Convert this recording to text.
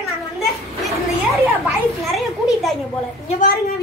நான் வந்து இந்த ஏரியா பாய்ஸ் நிறைய கூட்டிட்டாங்க போல. இங்க பாருங்க.